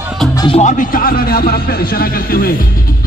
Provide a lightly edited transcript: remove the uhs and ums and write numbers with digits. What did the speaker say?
इस बार भी 4 रन यहाँ पर अंपायर इशारा करते हुए।